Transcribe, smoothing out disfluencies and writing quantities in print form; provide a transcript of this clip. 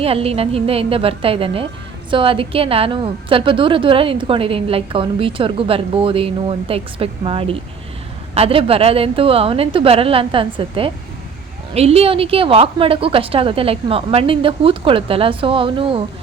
ಅಲ್ಲಿ ನನ್ನ ಹಿಂದೆ ಹಿಂದೆ ಬರ್ತಾ ಇದ್ದಾನೆ. ಸೊ ಅದಕ್ಕೆ ನಾನು ಸ್ವಲ್ಪ ದೂರ ದೂರ ನಿಂತ್ಕೊಂಡಿದ್ದೀನಿ, ಲೈಕ್ ಅವನು ಬೀಚ್ವರೆಗೂ ಬರ್ಬೋದೇನು ಅಂತ ಎಕ್ಸ್ಪೆಕ್ಟ್ ಮಾಡಿ. ಆದರೆ ಬರೋದಂತೂ ಅವನಂತೂ ಬರಲ್ಲ ಅಂತ ಅನಿಸುತ್ತೆ. ಇಲ್ಲಿ ಅವನಿಗೆ ವಾಕ್ ಮಾಡೋಕ್ಕೂ ಕಷ್ಟ ಆಗುತ್ತೆ, ಲೈಕ್ ಮಣ್ಣಿಂದ ಹೂತ್ಕೊಳ್ಳುತ್ತಲ್ಲ, ಸೊ ಅವನು.